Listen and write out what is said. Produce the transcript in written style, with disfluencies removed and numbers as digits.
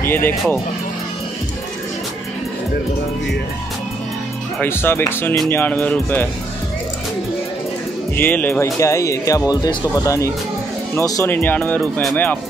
ये देखो भाई साहब 199 रुपये। ये ले भाई, क्या है ये, क्या बोलते हैं इसको पता नहीं। 999 रुपये में आपको।